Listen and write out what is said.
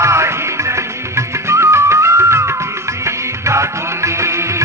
ही नहीं किसी का।